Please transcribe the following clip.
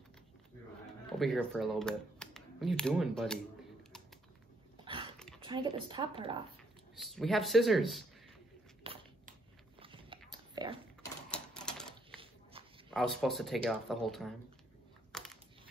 We'll be here for a little bit. What are you doing, buddy? I'm trying to get this top part off. We have scissors. Fair. I was supposed to take it off the whole time.